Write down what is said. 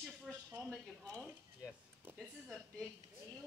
Your first home that you've owned? Yes. This is a big deal.